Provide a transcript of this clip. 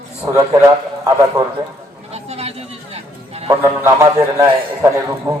সূরা কেরাত আদা করবে। অন্যান্য নামাজের ন্যায় এখানে রুকু।